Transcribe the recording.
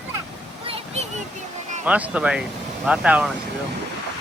મસ્ત ભાઈ વાતાવરણ છે જો.